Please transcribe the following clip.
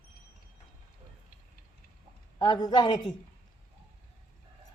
आज झाले ती.